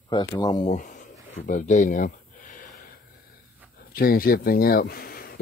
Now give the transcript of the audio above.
Craftsman lawnmower for about a day now. Changed everything out.